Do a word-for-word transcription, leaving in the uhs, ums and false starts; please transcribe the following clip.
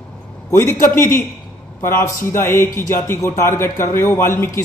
कोई दिक्कत नहीं थी। पर आप सीधा एक ही जाति को टारगेट कर रहे हो, वाल्मीकि।